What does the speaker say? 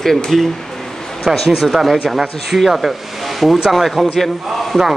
电梯在新时代来讲呢是需要的无障碍空间，让。